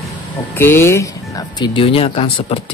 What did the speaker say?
Oke, nah videonya akan seperti